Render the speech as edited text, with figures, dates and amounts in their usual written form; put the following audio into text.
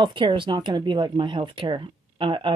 Healthcare is not going to be like my healthcare.